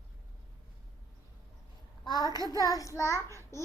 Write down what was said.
Arkadaşlar.